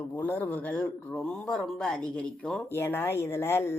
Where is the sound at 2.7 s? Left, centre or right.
Left.